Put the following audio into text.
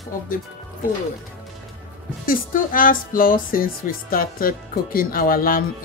Of the food. It's 2 hours plus since we started cooking our lamb.